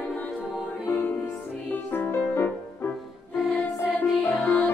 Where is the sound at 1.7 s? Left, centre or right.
Left.